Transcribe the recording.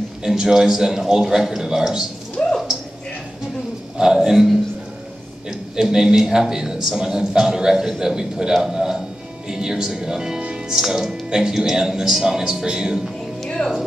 Enjoys an old record of ours. And it made me happy that someone had found a record that we put out 8 years ago. So thank you, Ann. This song is for you. Thank you.